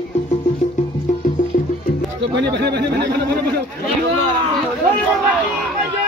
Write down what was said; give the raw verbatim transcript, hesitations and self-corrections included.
बने बने बने बने बने बने।